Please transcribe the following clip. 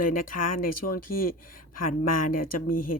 เลยนะคะ ในช่วงที่ผ่านมาเนี่ยจะมีเหตุ